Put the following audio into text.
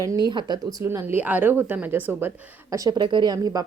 हातात उचलून आणली. आरव होता माझ्यासोबत. अशा प्रकारे आम्ही.